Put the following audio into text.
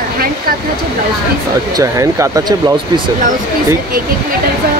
Hand काथाचे blouse piece. अच्छा, hand काताचे blouse piece आहेत. Blouse piece 1-1 मीटरचा.